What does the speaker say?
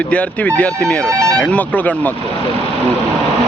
ವಿದ್ಯಾರ್ಥಿ ವಿದ್ಯಾರ್ಥಿನಿಯರು, ಹೆಣ್ಮಕ್ಳು ಗಂಡ್ಮಕ್ಳು.